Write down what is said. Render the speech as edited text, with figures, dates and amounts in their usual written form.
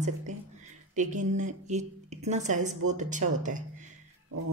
सकते हैं, लेकिन ये इतना साइज़ बहुत अच्छा होता है। और।